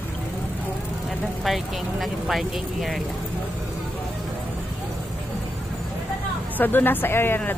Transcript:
Ito parking, naging parking area. So, doon na sa area na.